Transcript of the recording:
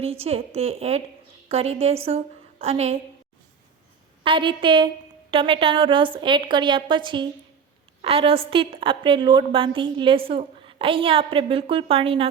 છે તે એડ કરી દઈશું અને આ રીતે ટમેટાનો રસ એડ કર્યા પછી આ રસથી જ આપણે લોટ બાંધી લેશું. અહીંયા આપણે બિલકુલ પાણી.